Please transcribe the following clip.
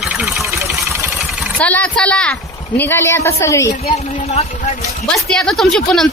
चला चला, निघाली आता सगळी. बसती आता तुमची पूनम.